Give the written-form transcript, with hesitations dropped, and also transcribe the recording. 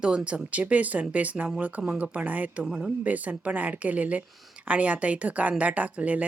2 चमचे बेसन. बेसनामुळं खमंगपणा येतो म्हणून बेसन पण ॲड केलेलं आहे. आणि आता इथं कांदा टाकलेला आहे.